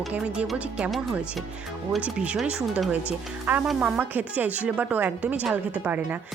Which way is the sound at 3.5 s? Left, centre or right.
Right.